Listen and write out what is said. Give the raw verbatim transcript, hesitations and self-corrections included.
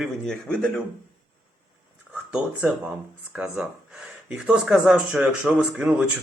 Гривень, я їх видалю. Хто це вам сказав? І хто сказав, що якщо ви скинули